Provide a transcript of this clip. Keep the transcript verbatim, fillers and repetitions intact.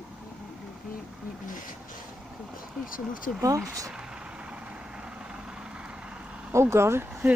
Complete and utter What? Oh God.